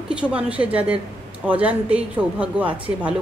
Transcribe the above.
কিছু মানুষের যাদের অজান্তেই সৌভাগ্য আছে, ভালো।